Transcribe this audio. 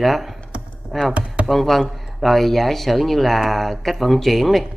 Đó, thấy không? Vân vân. Rồi giả sử như là cách vận chuyển đi.